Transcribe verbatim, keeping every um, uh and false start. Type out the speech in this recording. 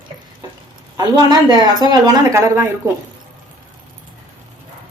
அல்வானா இந்த அசோகா அல்வானா அந்த கலர் தான் இருக்கும்.